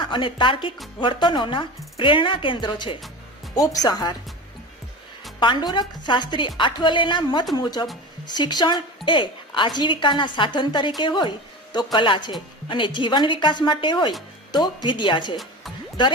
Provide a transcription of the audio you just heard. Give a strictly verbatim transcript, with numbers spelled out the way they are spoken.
અને તાર્કિક વર્તનોના પ્રેરણા કેન્દ્રો છે. ઉપસંહાર. પાંડુરંગ શાસ્ત્રી આઠવલેના મત મુજબ શિક્ષણ એ આજીવિકાના સાધન તરીકે હોય તો કલા છે અને જીવન વિકાસ માટે હોય તો વિદ્યા છે. દરેક.